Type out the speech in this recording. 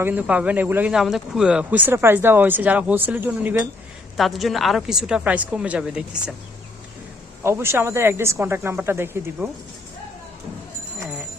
কিন্তু পাবেন। এগুলো কিন্তু আমাদের খুচরা প্রাইস দেওয়া হয়েছে, যারা হোলসেলের জন্য নেবেন তাদের জন্য আরও কিছুটা প্রাইস কমে যাবে দেখতেছেন। অবশ্যই আমাদের অ্যাড্রেস কন্ট্যাক্ট নাম্বারটা দেখিয়ে দিব।